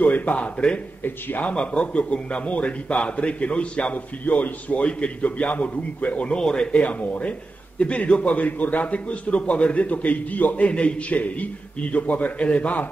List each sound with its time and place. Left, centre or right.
0.0 s speech: left
1.0 s a man's voice: left
1.5 s a man's voice: left